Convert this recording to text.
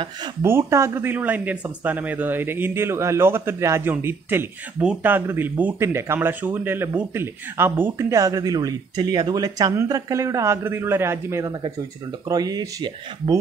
ബൂട്ടാകൃതിയിലുള്ള Indian സംസ്ഥാനം ഏത്? ഇന്ത്യയിൽ ലോകത്തൊരു രാജ്യമുണ്ട് ഇറ്റലി. ബൂട്ടാകൃതിയിൽ, ബൂട്ടിന്റെ, നമ്മളെ ഷൂവിന്റെ അല്ലേ ബൂട്ടില്ലേ, ആ ബൂട്ടിന്റെ ആകൃതിയിലുള്ള ഇറ്റലി. അതുപോലെ ചന്ദ്രക്കലയുടെ ആകൃതിയിലുള്ള രാജ്യം ഏതെന്നൊക്കെ ചോദിച്ചിട്ടുണ്ട്, ക്രൊയേഷ്യ.